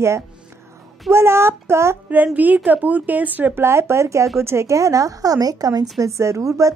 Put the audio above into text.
है। वेल, आपका रणबीर कपूर के इस रिप्लाई पर क्या कुछ है कहना, हमें कमेंट्स में ज़रूर बताएं।